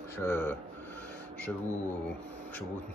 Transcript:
Je vous